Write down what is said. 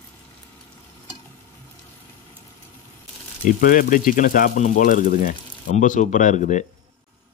இப்போவே அப்படியே சிக்கனை சாப்பிடணும் போல் இருக்குதுங்க. ரொம்ப சூப்பராக இருக்குது.